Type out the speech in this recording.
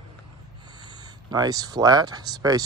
Nice flat space.